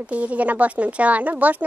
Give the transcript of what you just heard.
धेरैजना बस्नुहुन्छ होइन, बस्नु।